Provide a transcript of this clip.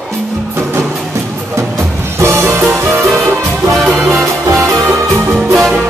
(no speech)